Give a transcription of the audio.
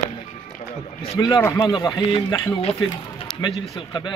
بسم الله الرحمن الرحيم. نحن وفد مجلس القبائل.